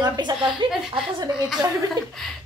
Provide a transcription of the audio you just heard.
Mga pisa tabi. Ato sa nang HIV.